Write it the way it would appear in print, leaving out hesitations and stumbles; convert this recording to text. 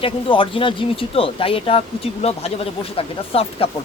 এটা কিন্তু original Jimmy Choo তো, তাই এটা কুচিগুলো ভাজে ভাজে বসে থাকবে। এটা সফট কাপড়।